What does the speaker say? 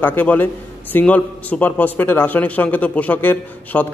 কাকে বলে? Single super ফসফেটের রাসায়নিক সংকেত ও পোষকের শতকরা।